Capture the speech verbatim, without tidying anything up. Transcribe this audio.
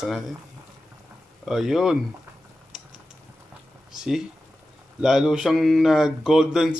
Natin. Ayun. See? Lalo siyang na golden.